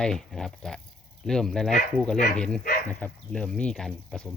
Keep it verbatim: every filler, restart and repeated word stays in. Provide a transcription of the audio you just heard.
นะครับก็เริ่มหลายๆคู่ก็เริ่มเห็นนะครับ เริ่มมีการผสม